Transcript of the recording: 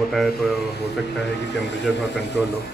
होता है तो हो सकता है कि टेम्परेचर थोड़ा कंट्रोल हो।